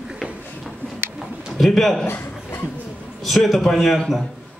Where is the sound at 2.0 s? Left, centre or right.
Left.